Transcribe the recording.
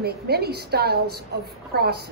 Make many styles of crosses.